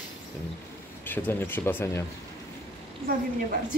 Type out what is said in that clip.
Siedzenie przy basenie. Bawi mnie bardziej.